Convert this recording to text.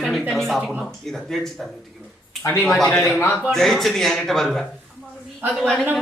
சாப்பிடணும். இதை தேய்ச்சி தண்ணி ஊத்திக்கணும். தண்ணி மாத்திடாதீங்கம்மா. ஜெயிச்சு நீ என்கிட்ட வருவ. அது.